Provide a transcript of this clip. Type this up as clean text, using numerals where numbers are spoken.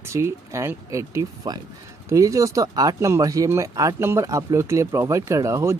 3 and 85। तो ये जो दोस्तों 8 नंबर है, मैं 8 नंबर आप लोगों के लिए प्रोवाइड कर रहा हूँ।